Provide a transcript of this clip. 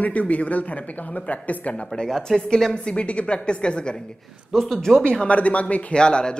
Behavioural therapy का हमें practice करना पड़ेगा। अच्छा, इसके लिए हम सीबीटी की प्रैक्टिस कैसे करेंगे? दोस्तों, जो भी हमारे दिमाग में ख्याल आ रहा है,